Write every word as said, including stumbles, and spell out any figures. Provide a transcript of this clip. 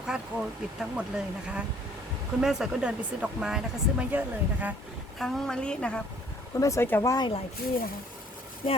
คลาดโควิดทั้งหมดเลยนะคะ คุณแม่สวยก็เดินไปซื้อดอกไม้นะคะ ซื้อมาเยอะเลยนะคะ ทั้งมะลินะคะ คุณแม่สวยจะไหว้หลายที่นะคะ เนี่ย